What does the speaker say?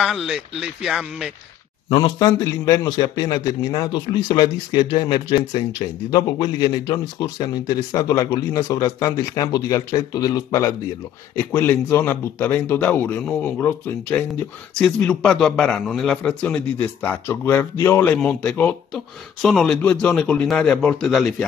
Spalle le fiamme. Nonostante l'inverno sia appena terminato, sull'isola di Ischia è già emergenza incendi. Dopo quelli che nei giorni scorsi hanno interessato la collina sovrastante il campo di calcetto dello Spaladriello e quella in zona Buttavento, da ore un nuovo grosso incendio si è sviluppato a Barano, nella frazione di Testaccio. Guardiola e Montecotto sono le due zone collinari avvolte dalle fiamme.